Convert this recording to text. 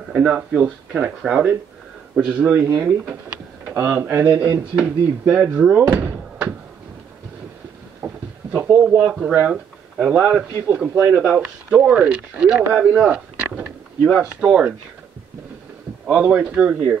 and not feel kind of crowded, which is really handy. And then into the bedroom. It's a full walk around, and a lot of people complain about storage. We don't have enough. You have storage all the way through here.